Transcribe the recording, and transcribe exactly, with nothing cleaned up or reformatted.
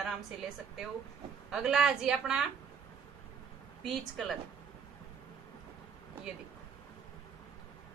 आराम से ले सकते हो। अगला है जी अपना पीच कलर, ये देखो।